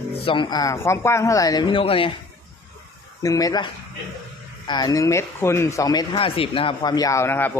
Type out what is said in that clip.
ความกว้างเท่าไหร่เนี่ยพี่นุกอันนี้1 เมตรปะ1 เมตรคูณ2 เมตร 50นะครับ ความยาวนะครับ